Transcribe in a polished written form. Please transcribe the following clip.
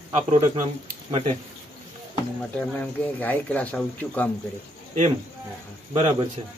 આ પ્રોડક્ટના માટે? એના માટે અમે એમ કહીએ કે હાઈ ક્લાસ, આ ઊંચું કામ કરે. એમ, બરાબર છે.